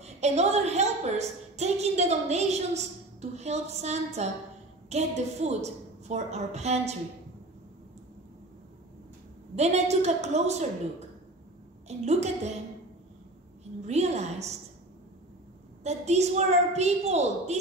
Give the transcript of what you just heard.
and other helpers taking the donations to help Santa get the food for our pantry. Then I took a closer look and looked at them and realized that these were our people.